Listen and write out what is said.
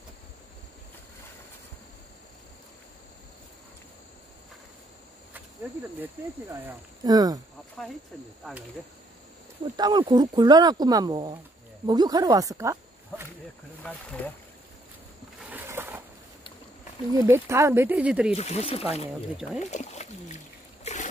여기는 멧돼지가요. 응. 다 파헤쳤네, 땅을. 뭐 땅을 골라놨구만 뭐. 예. 목욕하러 왔을까? 예, 그런 것 같아요. 이게 다 멧돼지들이 이렇게 했을 거 아니에요, 예. 그죠?